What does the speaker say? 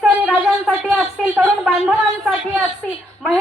राजांसाठी असतील, तरुण बांधवांसाठी असतील.